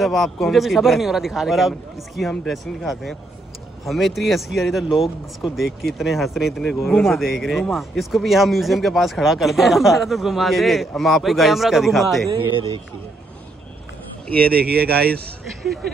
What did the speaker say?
अब आपको मुझे भी सब्र नहीं हो रहा, दिखा दे। और अब इसकी हम ड्रेसिंग दिखाते हैं। हमें इतनी हंसी आ रही थी, लोग इसको देख के इतने हंस रहे हैं, इतने गौर से देख रहे हैं। इसको भी यहाँ म्यूजियम के पास खड़ा कर दो ना। तो घुमा दे। हम आपको गाइस का दिखाते हैं। ये देखिए, ये देखिए गाइस।